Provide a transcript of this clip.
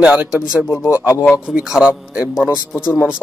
আরেকটা বিষয় বলবো, আবহাওয়া খুবই খারাপ, প্রচুর মানুষ।